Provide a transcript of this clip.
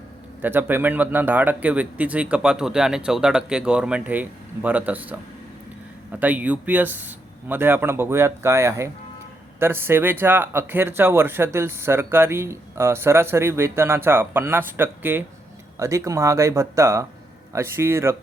त्याच्या पेमेंटमधनं 10% व्यक्तीचीही कपात होते आणि 14% गव्हर्मेंट हे भरत असतं. आता UPSमध्ये आपण बघूयात काय आहे. तर सेवेच्या अखेरच्या वर्षातील सरकारी सरासरी वेतनाचा 50% अधिक महागाई भत्ता अशी.